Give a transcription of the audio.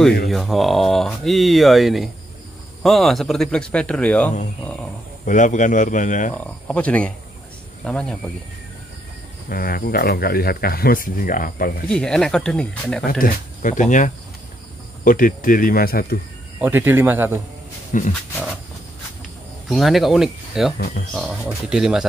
Oh iya, oh, iya ini. Oh, seperti Black Spider ya. Oh. Bola bukan warnanya. Oh, apa jenenge? Namanya apa gitu? Nah, aku kalau nggak lihat kamu sih nggak hafal. Iki enek kode nih, enek kode nih. Kodenya ODD 51. ODD 51. Oh. Bunganya kok unik ya. Oh, ODD 51.